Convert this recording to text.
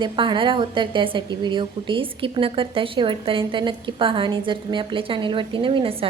पाहणार आहोत. तर त्यासाठी व्हिडिओ कुठेही स्किप न करता शेवटपर्यंत नक्की पहा आणि जर तुम्ही आपल्या चॅनेलवरती नवीन असाल.